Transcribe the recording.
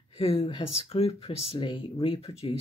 who has scrupulously reproduced